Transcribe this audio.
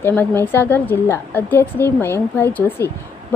તેમજ મહીસાગર જિલ્લા અધ્યક્ષ શ્રી મયંકભાઈ જોશી.